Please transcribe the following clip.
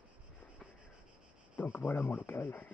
Donc voilà mon local.